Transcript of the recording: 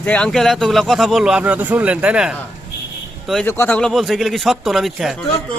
যে আঙ্কেল এতগুলো কথা বললো, আপনারা তো শুনলেন, তাই না? তো এই যে কথাগুলো বলছে, এগুলো কি সত্য না মিথ্যা?